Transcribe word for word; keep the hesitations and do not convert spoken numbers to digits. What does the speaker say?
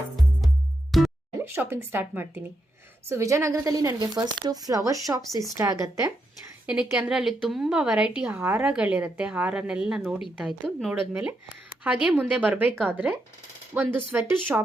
Shopping start ಮಾಡ್ತೀನಿ. So ವಿಜಯನಗರದಲ್ಲಿ ನನಗೆ first flower shops ಇಷ್ಟ ಆಗುತ್ತೆ. ಏನಕ್ಕೆ ಅಂದರೆ ಅಲ್ಲಿ ತುಂಬ ವೆರೈಟಿ ಹಾರಗಳಿರುತ್ತೆ. ಹಾರನೆಲ್ಲ ನೋಡಿದ್ದಾಯಿತು. ನೋಡಿದ್ಮೇಲೆ ಹಾಗೆ ಮುಂದೆ ಬರಬೇಕಾದ್ರೆ ಒಂದು ಸ್ವೆಟರ್ ಶಾಪ್.